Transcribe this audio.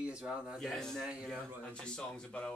As well, that Yes, in there, you know. And just songs about how